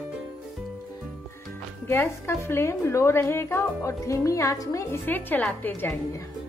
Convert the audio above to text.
Gas का flame low रहेगा और धीमी आंच में इसे चलाते जाएंगे।